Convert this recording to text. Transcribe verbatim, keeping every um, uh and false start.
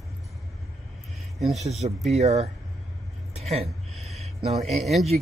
And this is a B R ten. Now, N G.